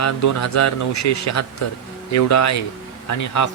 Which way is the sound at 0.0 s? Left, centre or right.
Left.